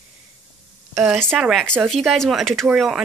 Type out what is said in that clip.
saddle rack. So if you guys want a tutorial on